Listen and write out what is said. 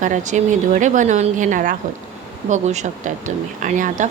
आकाराचे मेदूवडे बनवून घेणार आहोत, बघू शकता तुम्ही. आणि आता.